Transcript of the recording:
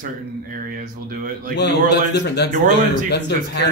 Certain areas will do it. Like New Orleans. That's different. That's New Orleans, you can just carry.